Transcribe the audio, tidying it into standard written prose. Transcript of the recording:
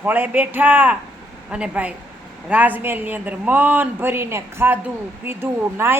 ખોળે બેઠા અને ભાઈ રાજમહેલની અંદર મન ભરીને ખાધું પીધું, નાયા.